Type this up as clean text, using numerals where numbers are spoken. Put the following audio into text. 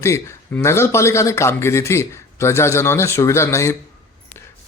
નગરપાલિકાની કામગીરીથી પ્રજાજનોને સુવિધા નહીં.